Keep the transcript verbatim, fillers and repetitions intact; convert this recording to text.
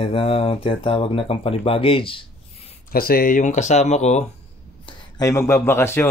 Ito ang tinatawag na company baggage. Kasi yung kasama ko ay magbabakasyon.